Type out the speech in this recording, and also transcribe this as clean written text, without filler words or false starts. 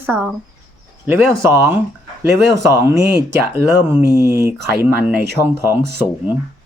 2 เลเวล2เลเวล2นี่จะเริ่มมีไขมันในช่องท้องสูง